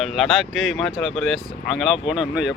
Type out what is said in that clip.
லடாக்கு, இமாச்சல பிரதேஷ் அங்கெல்லாம் போகணும். இன்னும்.